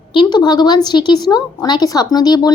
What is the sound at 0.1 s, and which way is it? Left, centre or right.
Speech, centre.